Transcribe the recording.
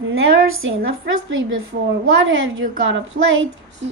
Never seen a frisbee before. What have you got a plate? He